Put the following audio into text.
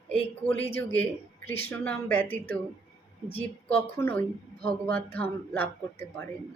এই কলিযুগে কৃষ্ণনাম ব্যতীত জীব কখনোই ভগবদ্ধাম লাভ করতে পারেন না।